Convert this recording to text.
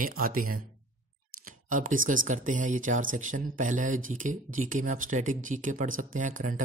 आते हैं। अब डिस्कस करते हैं ये चार सेक्शन। पहला है जीके। जीके में आप स्टैटिक जीके पढ़ सकते हैं, करंट।